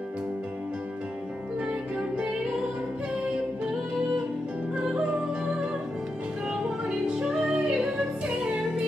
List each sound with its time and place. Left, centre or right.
2.0 s music: right
4.7 s music: centre
7.1 s music: centre